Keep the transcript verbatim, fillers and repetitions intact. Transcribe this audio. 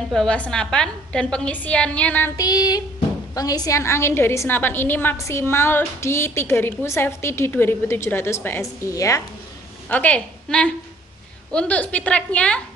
Bawah senapan, dan pengisiannya nanti, pengisian angin dari senapan ini maksimal di tiga ribu, safety di dua ribu tujuh ratus P S I ya. Oke, nah untuk speed tracknya.